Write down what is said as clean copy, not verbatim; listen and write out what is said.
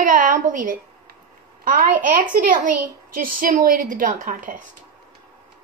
My God, I don't believe it. I accidentally just simulated the dunk contest.